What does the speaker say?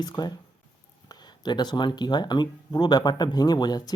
Square. তো এটা সমান কী হয়? আমি পুরো ব্যাপারটা ভেঙে বোঝাচ্ছি।